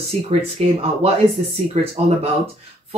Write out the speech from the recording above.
Secrets came out. What is the secrets all about?